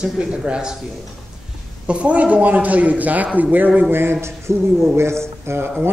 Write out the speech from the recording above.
Simply a grass field. Before I go on and tell you exactly where we went, who we were with, I want